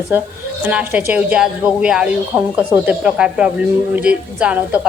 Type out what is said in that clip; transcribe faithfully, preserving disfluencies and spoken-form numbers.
नाश्त्याच्या ऐवजी आज बघूया आळीव खाऊन कसं होतं, प्र काय प्रॉब्लेम म्हणजे जाणवतं का.